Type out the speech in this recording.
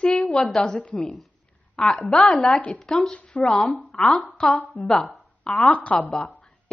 See what does it mean. عقبالك, it comes from عقبة, عقبة.